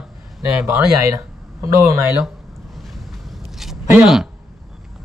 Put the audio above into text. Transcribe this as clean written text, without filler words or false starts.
Nè, vỏ nó dày nè, nó đôi này luôn. Thấy chưa?